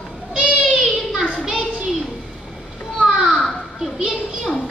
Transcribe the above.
你若是欲救，我就勉强。